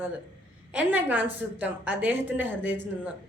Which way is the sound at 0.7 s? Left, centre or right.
Centre.